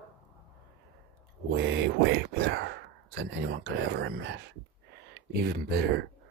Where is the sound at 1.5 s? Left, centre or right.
Right.